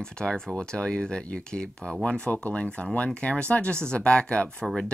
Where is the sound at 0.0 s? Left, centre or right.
Centre.